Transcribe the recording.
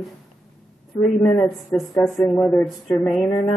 3 minutes discussing whether it's germane or not.